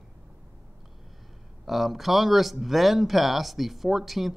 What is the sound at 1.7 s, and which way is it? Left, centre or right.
Speech, centre.